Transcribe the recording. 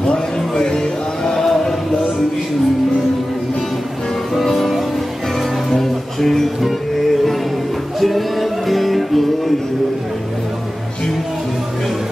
My way, I love you. Country wind gently blow your hair.